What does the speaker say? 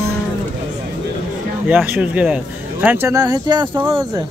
Yaxshi o'zgaradi. Qancha narx aytyapsiz tog'a o'zi?